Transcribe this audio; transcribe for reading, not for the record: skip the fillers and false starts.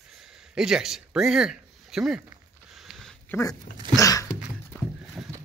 Ajax, bring it here. Come here. Come here.